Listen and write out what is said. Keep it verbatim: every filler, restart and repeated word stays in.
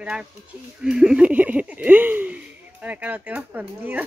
Mira el cuchillo. Para acá lo tengo escondido.